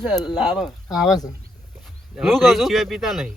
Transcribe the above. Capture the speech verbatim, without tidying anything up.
લાવો. આવે છે. હું કહું છું? સિવાય પીતા નહીં.